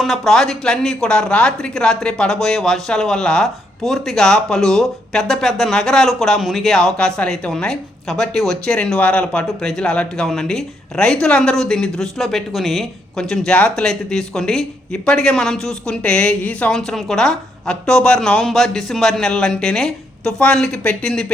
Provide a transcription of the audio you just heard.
ఉన్న ప్రాజెక్టులన్నీ కూడా రాత్రికి రాత్రి పడబోయే వర్షాల వల్ల పూర్తిగా పలు పెద్ద పెద్ద నగరాలు కూడా మునిగే అవకాశాలు అయితే ఉన్నాయి. కాబట్టి వచ్చే 2 వారాల పాటు ప్రజలు అలర్ట్గా ఉండండి. రైతులందరూ దీన్ని దృష్టిలో పెట్టుకుని కొంచెం జాగ్రత్తలు అయితే తీసుకోండి. ఇప్పటికే మనం చూసుకుంటే ఈ సంవత్సరం కూడా October, November, December నెలలంటేనే తుఫాన్లకి పెట్టింది.